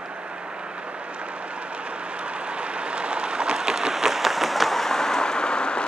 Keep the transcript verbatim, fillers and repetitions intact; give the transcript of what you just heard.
(no speech)